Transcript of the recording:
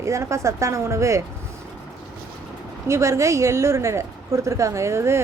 இதானப்பா சத்தான உணவு. இங்கே பாருங்கள், எள்ளுருண்டை கொடுத்துருக்காங்க. ஏதாவது.